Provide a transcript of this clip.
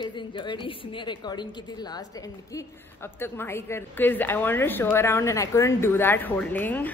Enjoyed. इसने recording की थी last and की, अब तक माही कर, because I wanted to show around and I couldn't do that holding.